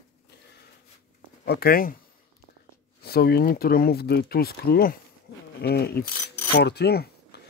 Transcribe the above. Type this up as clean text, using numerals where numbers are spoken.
Okay, so you need to remove the two screw. It's 14.